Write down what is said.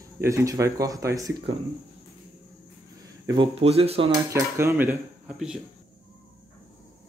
E a gente vai cortar esse cano. Eu vou posicionar aqui a câmera rapidinho.